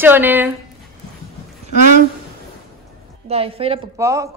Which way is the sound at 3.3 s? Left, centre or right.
Centre.